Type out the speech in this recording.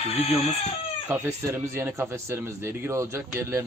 Videomuz kafeslerimiz, yeni kafeslerimizle ilgili olacak. Yerlerini